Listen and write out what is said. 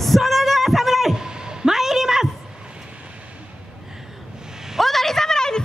それでは侍参ります。踊り侍に。